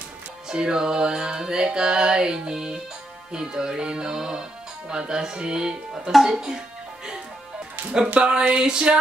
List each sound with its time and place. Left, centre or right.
0.5 s speech: centre
6.1 s speech: centre
8.1 s a sound: centre